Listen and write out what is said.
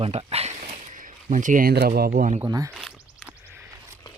పంట మంచిగా అయిందిరా బాబు అనుకున్నా.